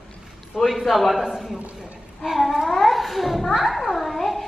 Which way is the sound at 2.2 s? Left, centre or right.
Centre.